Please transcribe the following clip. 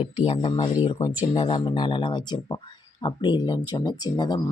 பெட்டி அந்த மாதிரி இருக்கும். சின்னதாக முன்னாலெல்லாம் வச்சுருப்போம். அப்படி இல்லைன்னு சொன்னால் சின்னதாக.